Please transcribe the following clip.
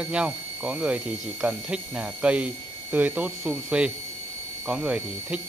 Nhau. Có người thì chỉ cần thích là cây tươi tốt sum xuê, có người thì thích.